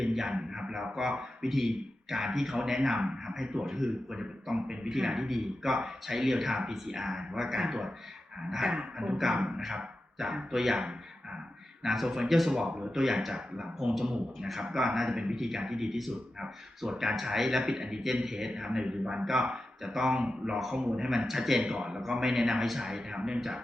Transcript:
ยืนยันนะครับแล้วก็วิธีการที่เขาแนะนำนะครับให้ตรวจก็คือควรจะต้องเป็นวิธีการที่ดี ก็ใช้ real time PCR หรือว่าการตรวจรหัสพันธุกรรมนะครับ จากตัวอย่าง nasopharyngeal swab หรือตัวอย่างจากหลังโพรงจมูกนะครับ ก็น่าจะเป็นวิธีการที่ดีที่สุดนะครับ ส่วนการใช้ rapid antigen test นะครับในปัจจุบันก็จะต้องรอข้อมูลให้มันชัดเจนก่อน แล้วก็ไม่แนะนำให้ใช้นะครับ เนื่องจาก